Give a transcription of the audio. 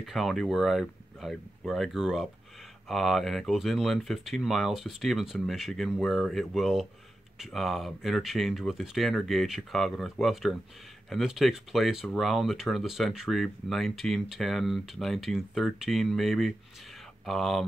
County, where I grew up, and it goes inland 15 miles to Stevenson, Michigan, where it will interchange with the standard gauge Chicago Northwestern. And this takes place around the turn of the century, 1910 to 1913 maybe.